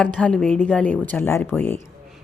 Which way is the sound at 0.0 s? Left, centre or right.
Centre.